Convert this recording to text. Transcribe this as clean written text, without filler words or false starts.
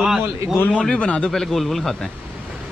गोलमोल भी बना दो पहले, गोलमोल खाते हैं।